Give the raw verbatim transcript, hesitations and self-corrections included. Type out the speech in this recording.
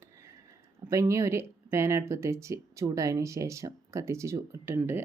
അപ്പോൾ ഇനി ഒരു പാൻ അടുപ്പത്ത് വെച്ച് ചൂടായതിന് ശേഷം കത്തിച്ച് ഇട്ടിട്ടുണ്ട്.